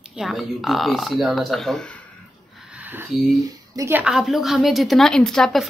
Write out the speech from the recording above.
मैं यूट्यूब पे इसीलिए आना चाहता हूँ क्योंकि देखिए आप लोग हमें जितना इंस्टा पे।